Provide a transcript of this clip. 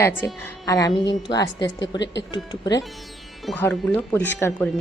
আছে। আর আমি কিন্তু আস্তে আস্তে করে একটু একটু করে ঘরগুলো পরিষ্কার করে নিই।